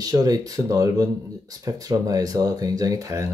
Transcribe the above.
Shear rate 넓은 스펙트럼 하에서 굉장히 다양한.